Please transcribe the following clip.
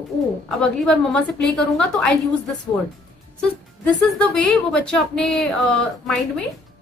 ओ अब अगली बार मम्मा से प्ले करूंगा तो I use this word. So this is the way वो बच्चा अपने माइंड में।